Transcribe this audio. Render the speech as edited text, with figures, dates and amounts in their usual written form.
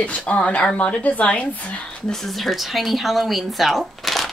On Armada Designs. This is her tiny Halloween Sal.